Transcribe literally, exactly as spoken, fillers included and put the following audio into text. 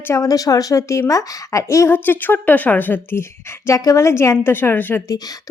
হচ্ছে আমাদের সরস্বতী মা, আর এই হচ্ছে ছোট্ট সরস্বতী, যাকে বলে জ্যান্ত সরস্বতী। তো।